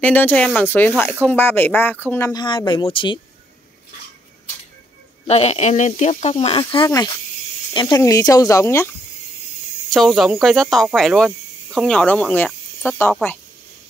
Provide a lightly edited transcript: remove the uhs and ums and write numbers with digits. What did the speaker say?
Lên đơn cho em bằng số điện thoại 0373 052 719. Đây em lên tiếp các mã khác này. Em thanh lý trâu giống nhé. Trâu giống cây rất to khỏe luôn. Không nhỏ đâu mọi người ạ. Rất to khỏe.